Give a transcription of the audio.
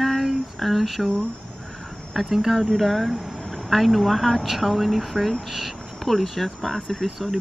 Guys, I'm not sure. I think I'll do that. I know I had chow in the fridge. Police just passed if you saw the